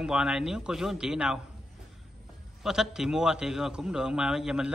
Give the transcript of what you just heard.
Con bò này nếu cô chú anh chị nào có thích thì mua thì cũng được, mà bây giờ mình.